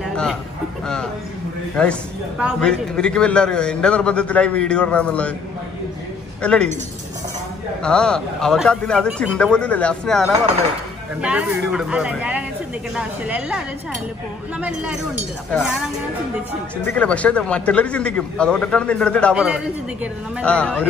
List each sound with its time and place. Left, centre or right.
0.0 s a sound: centre
1.8 s speech: centre
6.4 s speech: centre
7.8 s speech: centre
16.9 s speech: centre